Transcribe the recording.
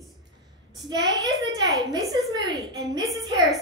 Today is the day Mrs. Moody and Mrs. Harris